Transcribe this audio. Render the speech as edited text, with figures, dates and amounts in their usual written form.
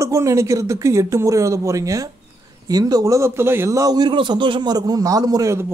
இருக்கும்னு நினைக்கிறதுக்கு 8 முறை எழுத போகிறீங்க. இந்த உலகத்தில் எல்லா உயிர்களும் சந்தோஷமாக இருக்கணும் 4 முறை எழுத.